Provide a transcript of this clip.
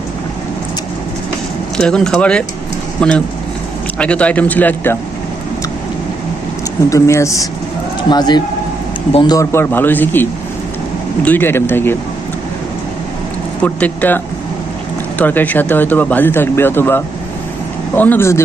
তো এখন খাবারে মানে আগে তো আইটেম ছিল একটা, কিন্তু মেস মাঝে বন্ধ হওয়ার পর ভালো হয়েছে কি দুইটা আইটেম থাকে। প্রত্যেকটা তরকারির সাথে হয়তো বা ভাজি থাকবে অথবা অন্য কিছু।